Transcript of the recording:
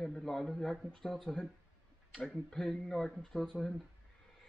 Her i min lejlighed. Jeg har ikke nogen steder at tage hen. Jeg har ikke nogen penge og ikke nogen steder at tage hen.